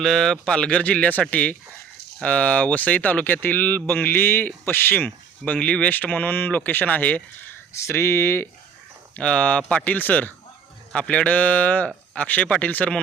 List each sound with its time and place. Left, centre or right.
0.0 s speech: centre; by 5.0 s left
5.0 s speech: left
5.9 s speech: left
7.8 s speech: left
9.1 s speech: left
10.9 s speech: left